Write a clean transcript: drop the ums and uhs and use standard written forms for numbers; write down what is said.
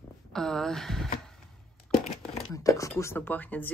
Так вкусно пахнет.